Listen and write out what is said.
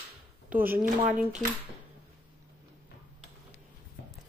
Тоже не маленький.